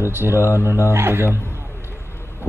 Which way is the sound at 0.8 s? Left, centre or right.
Right.